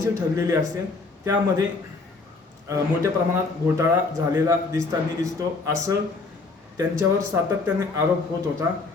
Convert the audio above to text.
ठरलेली असते, त्यामध्ये मोठ्या प्रमाणात घोटाळा झालेला दिसताना दिसतो, असं त्यांच्यावर सातत्याने आरोप होत होता.